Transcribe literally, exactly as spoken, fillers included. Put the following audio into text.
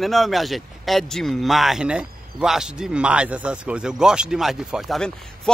Não, minha gente? É demais, né? Eu acho demais essas coisas. Eu gosto demais de Foz, tá vendo?